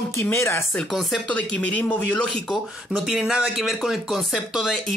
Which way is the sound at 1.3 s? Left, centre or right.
Left.